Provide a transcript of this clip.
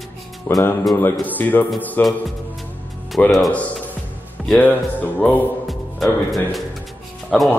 When I'm doing like the speed up and stuff. What else? Yeah, it's the rope, everything. I don't